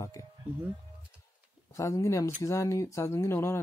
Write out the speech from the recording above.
Saa zingine hamsikizani, saa zingine unaona.